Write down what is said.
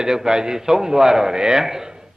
ဒုက္ခကြီးဆုံးသွားတော့တယ်။